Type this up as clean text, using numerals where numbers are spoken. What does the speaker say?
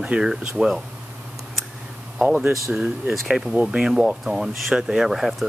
Here as well. All of this is capable of being walked on should they ever have to